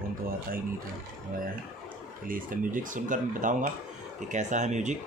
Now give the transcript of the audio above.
Phone तो आता ही नहीं था, आया है। चलिए इसका म्यूजिक सुनकर मैं बताऊंगा कि कैसा है म्यूजिक।